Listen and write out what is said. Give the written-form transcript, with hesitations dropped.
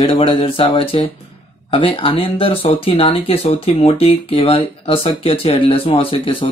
વડે દર્શાવાય છે. હવે આની અંદર સૌથી નાની કે સૌથી મોટી કહેવાય અશક્ય છે, એટલે શું આવશે કે?